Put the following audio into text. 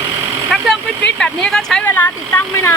ถ้าเครื่องฟิตๆแบบนี้ก็ใช้เวลาติดตั้งไม่นาน